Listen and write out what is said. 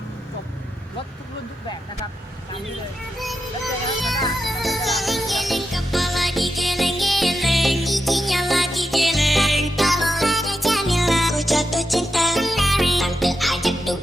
จบรถทุกรุ่นทุกแบบนะครับตามนี้เลย แล้วเจอกันครับหน้า Geleng-geleng kepala digeleng-geleng, giginya lagi geleng. Kalau ada Jamila, ku jatuh cinta. Tante ajak.